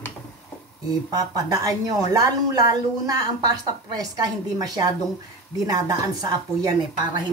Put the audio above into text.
Ipapadaan nyo. Lalong-lalo na ang pasta fresca, hindi masyadong dinadaan sa apoy yan eh, para